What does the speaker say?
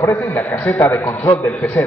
Ofrecen la caseta de control del PC.